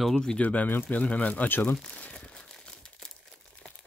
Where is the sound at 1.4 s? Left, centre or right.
Left.